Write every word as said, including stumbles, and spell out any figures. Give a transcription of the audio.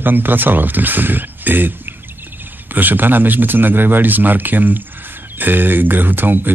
Pan pracował w tym studiu? Y, proszę pana, myśmy to nagrywali z Markiem y, Grechutą.